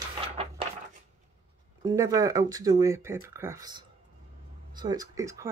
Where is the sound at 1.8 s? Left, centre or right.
Centre.